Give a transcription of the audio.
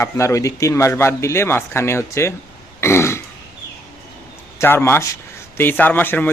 আপনার ওই দিক 3 মাস বাদ দিলে মাঝখানে হচ্ছে 4 মাস। তো এই 4 মাসের মধ্যে।